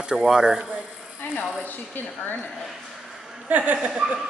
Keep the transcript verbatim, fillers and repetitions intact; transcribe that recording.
After water. I know, but she can earn it.